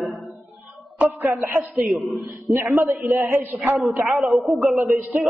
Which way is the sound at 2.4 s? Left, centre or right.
Right.